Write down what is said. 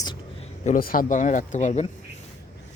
এগুলো ছাদ বাগানে রাখতে পারবেন।